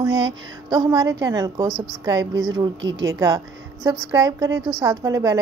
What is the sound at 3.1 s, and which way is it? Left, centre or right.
A woman's voice, centre.